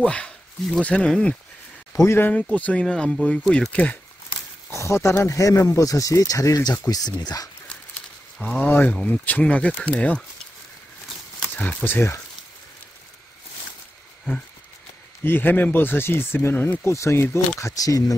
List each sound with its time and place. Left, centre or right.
0.0 s speech: centre
2.0 s speech: left
2.5 s speech: left
2.8 s speech: centre
3.7 s speech: left
4.6 s speech: left
6.9 s speech: left
8.4 s speech: centre
8.6 s speech: left
11.5 s speech: left
15.2 s speech: left
16.8 s speech: left